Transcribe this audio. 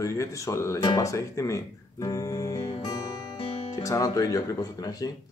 Το ίδιο για τη σόλ, αλλά για μπάσα έχει τη μι. Λίγο. Και ξανά το ίδιο ακριβώς από την αρχή.